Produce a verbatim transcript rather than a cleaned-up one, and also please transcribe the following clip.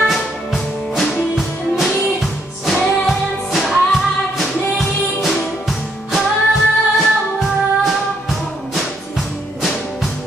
And give me strength so I can make it home to you.